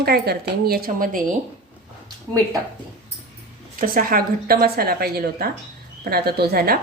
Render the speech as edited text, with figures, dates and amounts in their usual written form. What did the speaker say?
काय करते मी, याच्यामध्ये मीठ टाकते. तसा हा घट्ट मसाला पाहिजे होता, पण आता तो झाला.